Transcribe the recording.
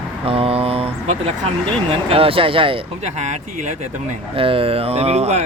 อ๋อ เพราะแต่ละคันจะไม่เหมือนกัน เออใช่ใช่ ผมจะหาที่แล้วแต่ตำแหน่ง เอออ๋อ แต่ไม่รู้ว่า